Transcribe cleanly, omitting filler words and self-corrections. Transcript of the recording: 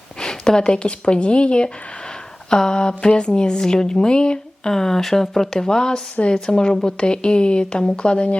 Давайте якісь події, пов'язані з людьми, що навпроти вас. Це може бути і там укладення.